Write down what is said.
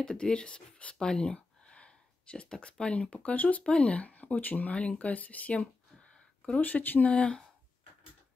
Это дверь в спальню. Сейчас так спальню покажу. Спальня очень маленькая, совсем крошечная.